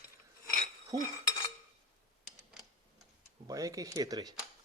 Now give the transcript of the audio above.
Фух. Ба який хитрий.